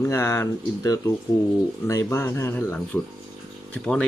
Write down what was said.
งานอินเตอร์ตูคูในบ้าน5นัดหลังสุด เฉพาะใน